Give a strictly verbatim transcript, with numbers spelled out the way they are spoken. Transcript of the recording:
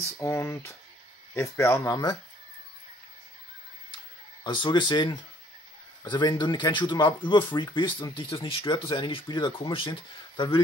Und F B A und Name. Also so gesehen, also wenn du kein Shoot'em Up Überfreak bist und dich das nicht stört, dass einige Spiele da komisch sind, dann würde